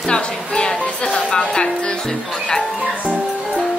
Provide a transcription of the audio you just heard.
造型不一样，这是荷包蛋，这是水波蛋。